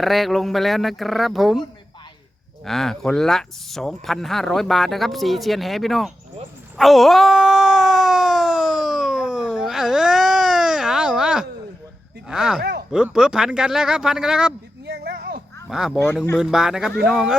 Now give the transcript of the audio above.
แรกลงไปแล้วนะครับผม คนละ 2,500 บาทนะครับสี่เซียนแหพี่น้อง โอ้โห เออเอาเอา เอาปึ๊บปึ๊บพันกันแล้วครับพันกันแล้วครับ มาบ่อ10,000 บาทนะครับพี่น้อง